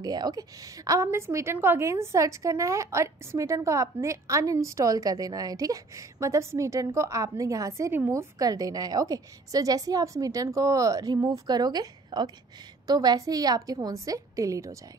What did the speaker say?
गया। ओके, अब हमने स्मीटन को अगेन सर्च करना है और स्मीटन को आपने अनइंस्टॉल कर देना है, ठीक है। मतलब स्मीटन को आपने यहाँ से रिमूव कर देना है। ओके, सो जैसे ही आप स्मीटन को रिमूव करोगे, ओके, तो वैसे ही आपके फ़ोन से डिलीट हो जाएगा।